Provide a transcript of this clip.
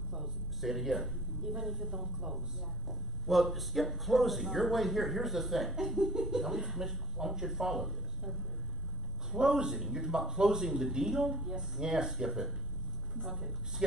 Closing. Say it again. Even if you don't close. Yeah. Well, skip closing. Your way here. Here's the thing. I want you to follow this. Okay. Closing. You're talking about closing the deal? Yes. Yeah, skip it. Okay. Skip.